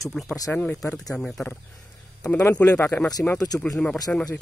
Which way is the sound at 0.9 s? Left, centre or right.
Centre.